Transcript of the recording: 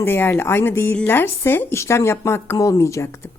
Değerle aynı değillerse işlem yapma hakkım olmayacaktı.